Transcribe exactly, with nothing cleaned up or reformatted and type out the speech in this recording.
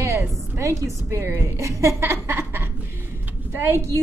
Yes, thank you, Spirit. Thank you.